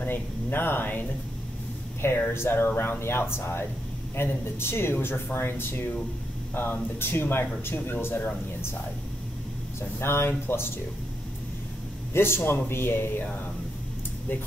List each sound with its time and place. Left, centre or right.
0.0 s speech: left
2.3 s speech: left
9.8 s speech: left
12.1 s speech: left